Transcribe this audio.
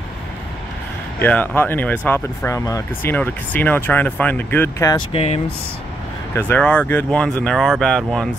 Yeah, anyways, hopping from casino to casino, trying to find the good cash games, because there are good ones and there are bad ones.